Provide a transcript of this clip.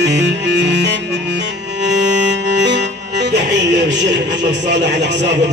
تحية للشيخ محمد صالح على حسابه.